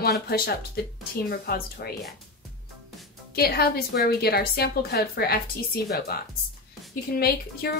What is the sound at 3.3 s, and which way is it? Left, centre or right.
Speech, left.